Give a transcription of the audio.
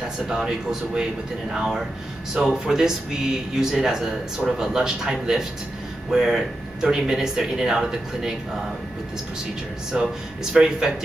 That's about it. It goes away within an hour. So for this, we use it as a sort of a lunchtime lift where 30 minutes they're in and out of the clinic with this procedure. So it's very effective.